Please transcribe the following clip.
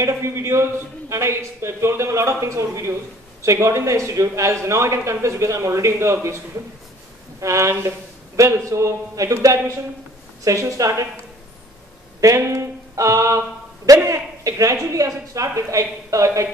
A few videos and I told them a lot of things about videos. So I got in the Institute, as now I can confess because I'm already in the institute. And well, so I took the admission, session started. Then I gradually, as it started, I